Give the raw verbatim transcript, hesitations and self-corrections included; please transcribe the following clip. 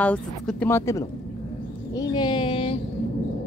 ハウス作ってもらってるの。いいね。